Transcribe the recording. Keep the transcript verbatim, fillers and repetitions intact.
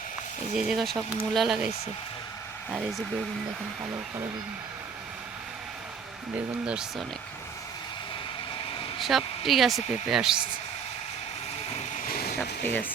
এই যে এই জায়গায় সব মূলা লাগাইছে। আর এই যে বেগুন দেখেন, কালো কালো বেগুন, বেগুন ধরছে অনেক। সব ঠিক আছে, পেঁপে আসছে, সব ঠিক আছে।